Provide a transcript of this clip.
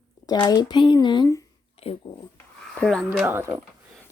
자, 이 팽이는 아이고 별로 안 돌아가죠.